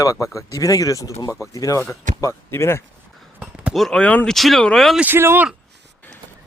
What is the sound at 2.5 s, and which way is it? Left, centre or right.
Speech, left.